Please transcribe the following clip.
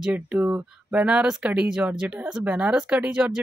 Banaras khadi georgette. అసలు Banaras khadi georgette.